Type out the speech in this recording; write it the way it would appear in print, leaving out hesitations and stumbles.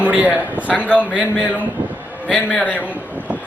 நம்முடைய சங்கம் மேன்மேலும் மேன்மையடையவும்.